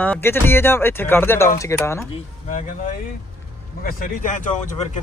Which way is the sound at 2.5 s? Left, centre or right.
Left.